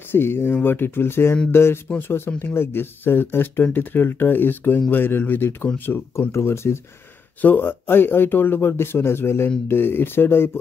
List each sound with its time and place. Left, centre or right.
0.1 s speech: left
6.1 s speech: left
7.4 s speech: left